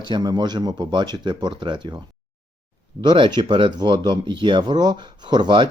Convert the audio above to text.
Ми можемо побачити портрет його. До речі, перед вводом євро в Хорватії.